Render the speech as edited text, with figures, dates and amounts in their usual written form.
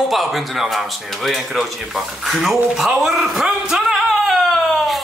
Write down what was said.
Knolpower.nl, dames en heren. Wil jij een cadeautje inpakken? Knolpower.nl!